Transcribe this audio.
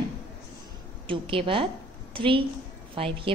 2 के बाद 3, 5 के।